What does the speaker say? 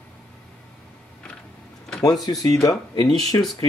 Once you see the initial screen.